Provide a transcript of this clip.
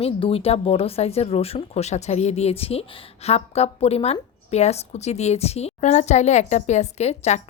আমি দুইটা বড় সাইজের রসুন খোসা ছাড়িয়ে দিয়েছি, হাফ কাপ পরিমাণ পেঁয়াজ কুচি দিয়েছি। আপনারা চাইলে একটা পেঁয়াজকে 4।